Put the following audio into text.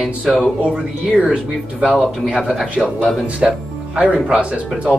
And so over the years, we've developed, and we have actually an 11-step hiring process, but it's all